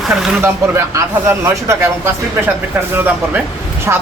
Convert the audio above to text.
খাটের জন্য দাম পড়বে 8,900 টাকা এবং 5 feet by 7 fit খাটের জন্য দাম পড়বে 7।